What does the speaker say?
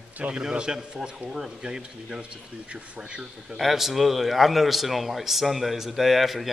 Have you noticed that in the fourth quarter of the games? Can you notice that you're fresher? Because Absolutely. I've noticed it on like Sundays, the day after.